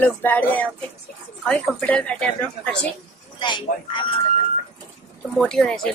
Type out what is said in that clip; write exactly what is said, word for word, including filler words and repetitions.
लोग बैठ गए यहाँ पे, काफी कंफर्टेबल बैठे हैं हम लोग। अर्शी नहीं, I am not comfortable. तो मोटी होने से।